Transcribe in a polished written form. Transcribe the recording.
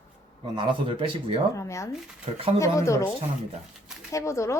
이건 알아서들 빼시고요. 그러면 그걸 칸으로 하는 걸 추천합니다. 해보도록.